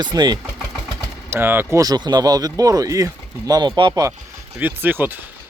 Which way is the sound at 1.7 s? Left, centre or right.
Right.